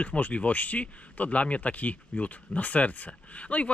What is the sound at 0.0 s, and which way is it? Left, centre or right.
Speech, left.